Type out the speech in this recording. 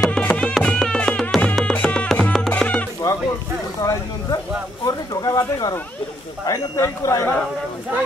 भएको चढाइदिनुहुन्छ, अरूले ढोकाबाटै गरौँ होइन, त्यही कुरा होइन।